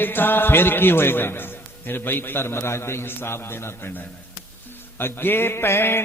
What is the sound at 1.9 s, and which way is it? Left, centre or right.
A man's voice, left.